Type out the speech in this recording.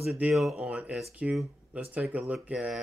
The deal on SQ. Let's take a look at.